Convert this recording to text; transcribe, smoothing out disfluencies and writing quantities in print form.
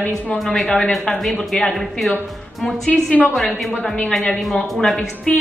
Mismo no me cabe en el jardín porque ha crecido muchísimo. Con el tiempo también añadimos una piscina.